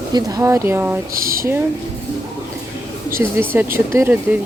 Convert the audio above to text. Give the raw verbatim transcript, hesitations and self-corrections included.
Підгаряче шістдесят чотири.